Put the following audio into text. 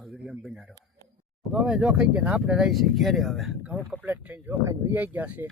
Video બના રહો. ઘઉં જોખાઈ ગયા ને આપણે રહી છે ઘેરે. હવે ઘઉં કમ્પ્લીટ થઈને જોખાઈને વીઆઈ ગયા છે.